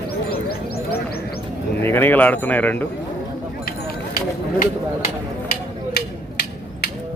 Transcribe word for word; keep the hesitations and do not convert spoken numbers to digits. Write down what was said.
నిగనిగలాడుతున్నాయి రెండు.